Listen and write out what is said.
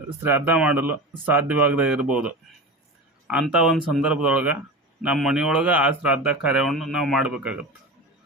ಶ್ರಾದ್ದ ಮಾಡಲು ಸಾಧ್ಯವಾಗದೇ ಇರ್ಬೋದು. ಅಂಥ ಒಂದು ಸಂದರ್ಭದೊಳಗೆ ನಮ್ಮ ಮನೆಯೊಳಗೆ ಆ ಶ್ರಾದ್ದ ಕಾರ್ಯವನ್ನು ನಾವು ಮಾಡ್ಬೇಕಾಗತ್ತೆ.